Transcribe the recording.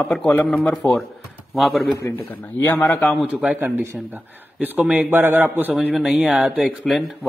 पर column number 4 वहां पर भी प्रिंट करना है। ये हमारा काम हो चुका है कंडीशन का। इसको मैं एक बार अगर आपको समझ में नहीं आया तो एक्सप्लेन।